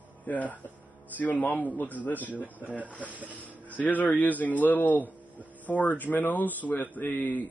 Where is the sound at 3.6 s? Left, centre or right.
Left.